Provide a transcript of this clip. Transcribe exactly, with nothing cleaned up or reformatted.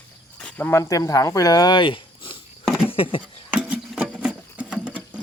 น้ำมันเต็มถังไปเลย